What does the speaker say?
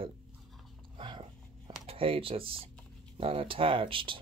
A page that's not attached.